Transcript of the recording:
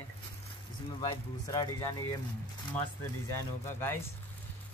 इसमें भाई दूसरा डिजाइन, ये मस्त डिजाइन होगा गाइस।